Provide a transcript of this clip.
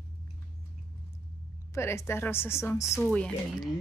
Pero estas rosas son suyas, miren.